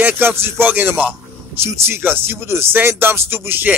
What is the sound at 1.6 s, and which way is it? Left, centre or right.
A man's voice, right.